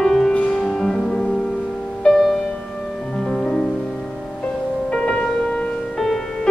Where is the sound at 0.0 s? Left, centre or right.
Centre; by 2.2 s left.